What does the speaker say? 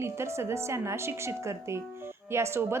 इतर सदस्यांना शिक्षित करते. यासोबत.